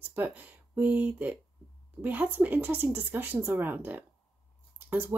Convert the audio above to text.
But we had some interesting discussions around it as well.